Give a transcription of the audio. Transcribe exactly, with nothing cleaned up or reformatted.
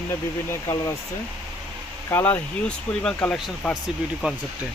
বিভিন্ন কালার আছে, colour huge পরিমাণ কালেকশন ফার্সি বিউটি কনসেপ্টে।